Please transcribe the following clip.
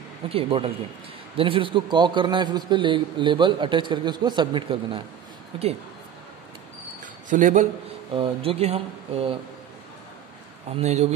Okay, bottle के। Then फिर उसको कॉक करना है, फिर उस पर लेबल अटैच करके उसको सबमिट कर देना है। Okay, सो लेबल जो कि हमने जो भी।